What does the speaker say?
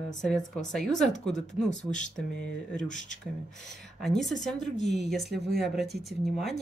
Советского Союза откуда-то, ну, с вышитыми рюшечками. Они совсем другие. Если вы обратите внимание,